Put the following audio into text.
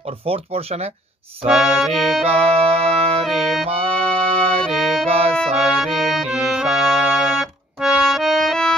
और fourth portion है सा रे गा रे मा रे गा सा रे नी सा।